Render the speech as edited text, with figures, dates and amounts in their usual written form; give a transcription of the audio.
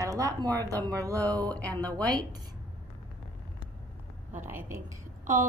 Got a lot more of the Merlot and the white, but I think all